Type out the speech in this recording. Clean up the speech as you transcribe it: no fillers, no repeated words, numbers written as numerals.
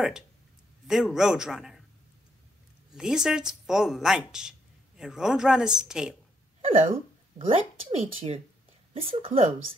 The Roadrunner. Lizards for Lunch. A Roadrunner's Tale. Hello, glad to meet you. Listen close.